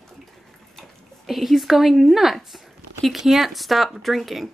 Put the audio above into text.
He's going nuts. He can't stop drinking.